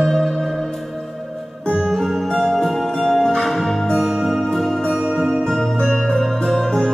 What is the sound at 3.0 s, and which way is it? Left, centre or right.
Music, centre.